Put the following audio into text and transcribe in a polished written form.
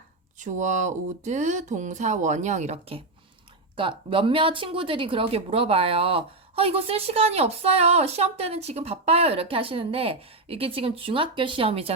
주어 would 동사 원형 이렇게. 그러니까 몇몇 친구들이 그렇게 물어봐요. "아, 이거 쓸 시간이 없어요. 시험 때는 지금 바빠요." 이렇게 하시는데 이게 지금 중학교 시험이잖아요.